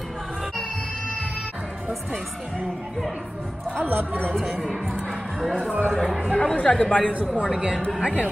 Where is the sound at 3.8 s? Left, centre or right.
Right.